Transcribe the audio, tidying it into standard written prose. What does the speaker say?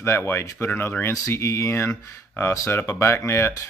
That way, just put another NCE in, set up a BACnet.